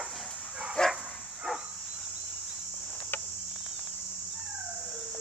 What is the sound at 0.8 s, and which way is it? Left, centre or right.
Dog, centre.